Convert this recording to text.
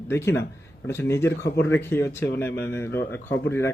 দেখি না, কারণ হচ্ছে নিজের খবর রেখেই হচ্ছে মানে মানে খবরই।